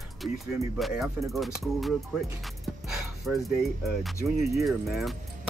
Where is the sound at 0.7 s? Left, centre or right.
Centre.